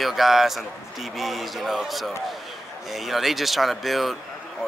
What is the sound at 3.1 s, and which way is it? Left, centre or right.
Speech, centre.